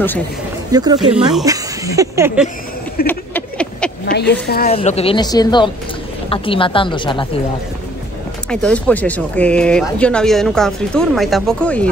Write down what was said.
No sé. Yo creo que Mai... Mai está lo que viene siendo aclimatándose a la ciudad. Entonces, pues eso, que yo no había ido nunca a Free Tour, Mai tampoco, y